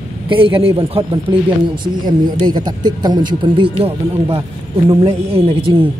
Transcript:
Kaei kane ban khot ban plie biang ïa u CEM, ïoh dei ka taktik tang ban shu pynbieit noh ban ong ba un ym leh ei ei na ka jing.